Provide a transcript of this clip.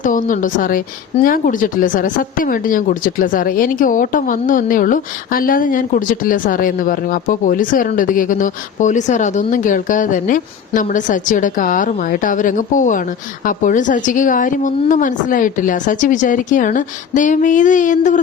തോന്നുന്നുണ്ടോ സാറേ? ഞാൻ കുടിച്ചിട്ടില്ല സാറേ, സത്യമായിട്ട് ഞാൻ കുടിച്ചിട്ടില്ല സാറേ, എനിക്ക് ഓട്ടം വന്നു എന്നേ ഉള്ളൂ, അല്ലാതെ ഞാൻ കുടിച്ചിട്ടില്ല സാറേ എന്ന് പറഞ്ഞു. അപ്പോൾ പോലീസുകാരുണ്ട് ഇത് കേൾക്കുന്നു. പോലീസുകാർ അതൊന്നും കേൾക്കാതെ തന്നെ നമ്മുടെ സച്ചിയുടെ കാറുമായിട്ട് അവരങ്ങ് പോവാണ്. അപ്പോഴും സച്ചിക്ക് കാര്യമൊന്നും മനസ്സിലായിട്ടില്ല. സച്ചി വിചാരിക്കുകയാണ്, ദൈവമേ ഇത് എന്ത്